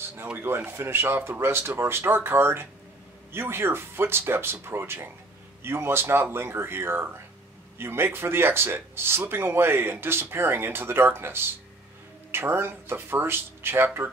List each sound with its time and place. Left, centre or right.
0.4 s speech: right